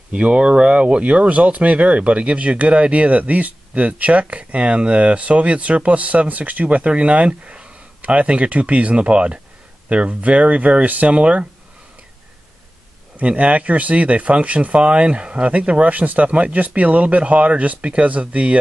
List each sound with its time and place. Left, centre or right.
0.1 s speech: right
13.4 s speech: right